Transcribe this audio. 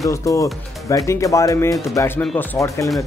दोस्तों बैटिंग के बारे में तो बैट्समैन को शॉट खेलने में।